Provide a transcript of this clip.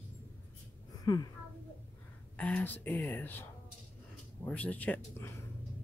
As is. Where's the chip?